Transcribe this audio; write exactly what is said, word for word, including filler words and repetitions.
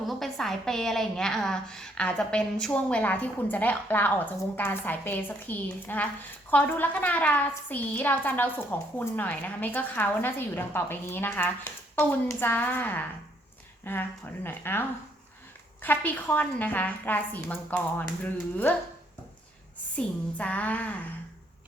ต้องเป็นสายเปย์อะไรอย่างเงี้ยอาอาจจะเป็นช่วงเวลาที่คุณจะได้ลาออกจากวงการสายเปย์สักทีนะคะ ขอดูลัคนาราศีดาวจันทร์ดาวศุกร์ของคุณหน่อยนะคะ ไม่ก็เขาน่าจะอยู่ดังต่อไปนี้นะคะ ตุลจ้า นะคะขอดูหน่อยเอ้า Capricorn นะคะ ราศีมังกรหรือ สิงห์จ้า